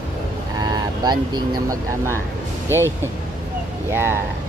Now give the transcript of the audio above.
Bonding na mag-ama. Okay? Yeah.